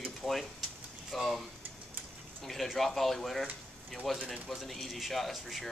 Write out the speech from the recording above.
Good point. Hit a drop volley winner. It wasn't an easy shot, that's for sure.